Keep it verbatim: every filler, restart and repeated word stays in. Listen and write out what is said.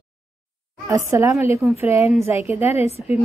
अस्सलाम वालेकुम friends, जायकेदार recipe.